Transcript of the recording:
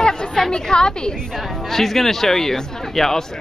Have to send me copies. She's going to show you. Yeah, I'll.